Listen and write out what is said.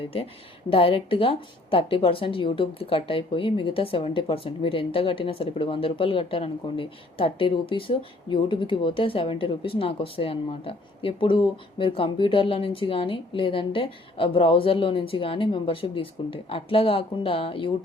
అయితే డైరెక్ట్గా 30% యూట్యూబ్కి కట్ అయిపోయి మిగతా 70% మీరు ఎంత కట్టినా సరే, ఇప్పుడు 100 రూపాయలు కట్టారనుకోండి, 30 రూపీస్ యూట్యూబ్కి పోతే 70 రూపీస్ నాకు వస్తాయి అన్నమాట. ఎప్పుడు మీరు కంప్యూటర్లో నుంచి కానీ లేదంటే బ్రౌజర్లో నుంచి కానీ మెంబర్షిప్ తీసుకుంటే. అట్లా కాకుండా.